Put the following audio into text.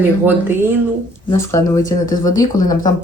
Годину. Нас складно витягнути з води, коли нам там.